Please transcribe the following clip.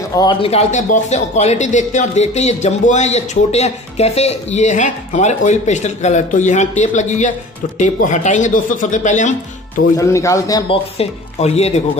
और निकालते हैं बॉक्स से और क्वालिटी देखते हैं और देखते हैं ये जंबो हैं या छोटे हैं, कैसे ये हैं हमारे oil pastel colour. तो यहाँ टेप लगी हुई है, तो टेप को हटाएंगे दोस्तों सबसे पहले हम। तो चलो निकालते हैं बॉक्स से और ये देखो।